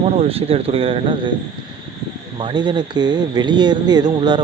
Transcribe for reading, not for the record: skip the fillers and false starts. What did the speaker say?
ஒரு விஷயத்தை எடுத்துரைக்கிறார். என்னது? மனிதனுக்கு வெளியே இருந்து எதுவும் உள்ளார.